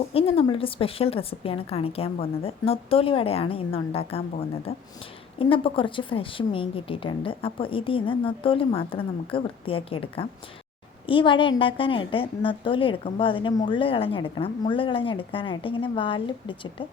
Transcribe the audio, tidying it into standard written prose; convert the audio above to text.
ഇന്ന് നമ്മളൊരു സ്പെഷ്യൽ റെസിപ്പിയാണ് കാണിക്കാൻ പോകുന്നത്. നൊത്തോലി വടയാണ് ഇന്ന് ഉണ്ടാക്കാൻ പോകുന്നത്. ഇന്നപ്പോൾ കുറച്ച് ഫ്രഷ് മീൻ കിട്ടിയിട്ടുണ്ട്. അപ്പോൾ ഇതിൽ നിന്ന് നൊത്തോലി മാത്രം നമുക്ക് വൃത്തിയാക്കിയെടുക്കാം. ഈ വട ഉണ്ടാക്കാനായിട്ട് നൊത്തോലി എടുക്കുമ്പോൾ അതിന്റെ മുള്ള് കളഞ്ഞെടുക്കണം. മുള്ള് കളഞ്ഞെടുക്കാനായിട്ട് ഇങ്ങനെ വാലിൽ പിടിച്ചിട്ട്